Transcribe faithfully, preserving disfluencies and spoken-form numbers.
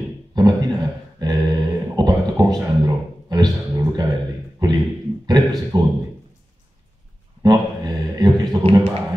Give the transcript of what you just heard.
Stamattina eh, ho parlato con Sandro, Alessandro Lucarelli, così, trenta secondi, no? Eh, e ho chiesto come va.